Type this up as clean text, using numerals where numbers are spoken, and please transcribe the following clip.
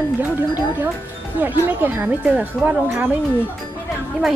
เดี๋ยวเดี๋ยวเดี๋ยวเดี๋ยวเนี่ยที่แม่เกดหาไม่เจอคือว่ารองเท้าไม่มี ที่มา